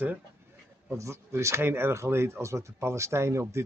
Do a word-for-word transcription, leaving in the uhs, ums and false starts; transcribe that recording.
Want er is geen erger leed als wat de Palestijnen op dit